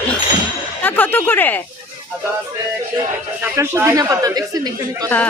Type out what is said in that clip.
কত করে? আপনার পুদিনা পাতা দেখছেন এখানে কত?